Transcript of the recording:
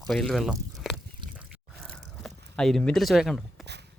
കൊയൽ വെള്ളം. ആ ഇരുമ്പിന്റെ ഒരു ചുവയൊക്കെ ഉണ്ടോ?